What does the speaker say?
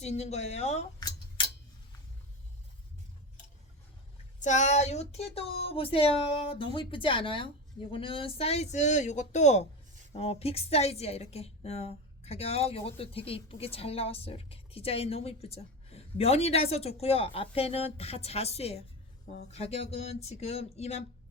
수 있는 거예요. 자, 요 티도 보세요. 너무 이쁘지 않아요? 요거는 사이즈 요것도 빅 사이즈야. 이렇게. 가격 요것도 되게 이쁘게 잘 나왔어요. 이렇게 디자인 너무 이쁘죠? 면이라서 좋고요. 앞에는 다 자수예요. 가격은 지금 2만.